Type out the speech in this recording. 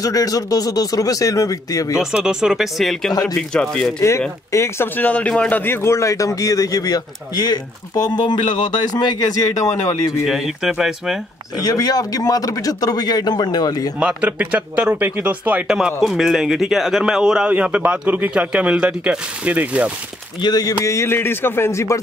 150, 200, 200 रुपए सेल में बिकती है भैया। 200-200 रुपए सेल के अंदर बिक जाती है। एक सबसे ज्यादा डिमांड आती है गोल्ड आइटम की। ये देखिए भैया, ये पॉम पॉम भी लगा होता है इसमें। एक ऐसी आइटम आने वाली है भैया। ये कितने प्राइस में है? ये भैया आपकी मात्र 75 रुपए की आइटम पड़ने वाली है। मात्र 75 रुपए की दोस्तों आइटम आपको मिल जाएंगे, ठीक है। अगर मैं और यहाँ पे बात करूँ कि क्या क्या मिलता है, ठीक है, ये देखिए आप, ये देखिए भैया, ये लेडीज का फैंसी पर्स।